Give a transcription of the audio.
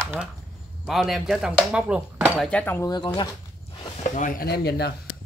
Đó. Bao anh em trái trong trắng bóc luôn, ăn lại trái trong luôn nha con nha. Rồi anh em nhìn nè.